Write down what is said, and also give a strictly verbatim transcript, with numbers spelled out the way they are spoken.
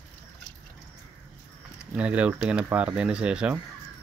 ഇങ്ങനെ ഗ്രൗട്ട് ഇങ്ങനെ പാർന്നതിന് ശേഷം.